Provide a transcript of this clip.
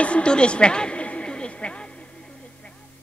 Listen to this record.